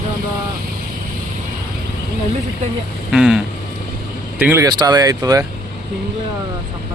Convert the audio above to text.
ಒಂದು ಹಳ್ಳಿ ಸಿಕ್ತಂಗೆ. ತಿಂಗ್ಳಿಗೆ ಎಷ್ಟು ಆದಾಯ ಆಯ್ತದೆ? ತಿಂಗಳು.